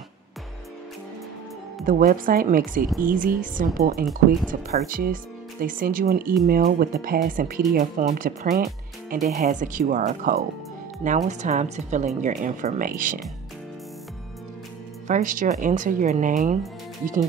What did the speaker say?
The website makes it easy, simple, and quick to purchase. They send you an email with the pass in PDF form to print, and it has a QR code. Now it's time to fill in your information. First, you'll enter your name. You can